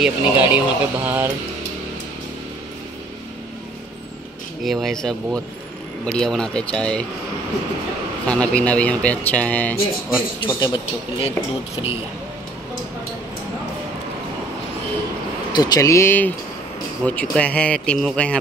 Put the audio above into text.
अपनी गाड़ी वहाँ पे बाहर। ये भाई साहब बहुत बढ़िया बनाते चाय, खाना पीना भी यहाँ पे अच्छा है और छोटे बच्चों के लिए दूध फ्री है। तो चलिए हो चुका है टीमों का यहाँ।